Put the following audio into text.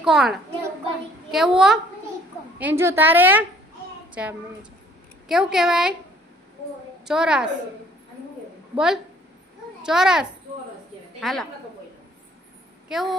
કોણ કેવું? એન્જો, તારે કેવું કહેવાય? ચોરસ. બોલ, ચોરસ. હાલો, કેવું?